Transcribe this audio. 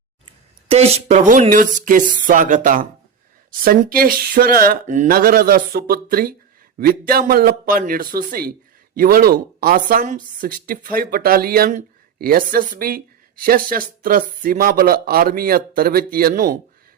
ತೇಜ್ ಪ್ರಭು ನ್ಯೂಸ್ಗೆ ಸ್ವಾಗತ. ಸಂಕೇಶ್ವರ ನಗರದ ಸುಪುತ್ರಿ ವಿದ್ಯಾಮಲ್ಲಪ್ಪ ನಿಡಸುಸಿ ಇವಳು ಆಸಾಂ 65 ಬಟಾಲಿಯನ್ ಎಸ್ಎಸ್ಬಿ ಸಶಸ್ತ್ರ ಸೀಮಾಬಲ ಆರ್ಮಿಯ ತರಬೇತಿಯನ್ನು.